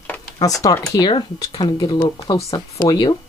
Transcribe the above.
I'll start here to kind of get a little close up for you.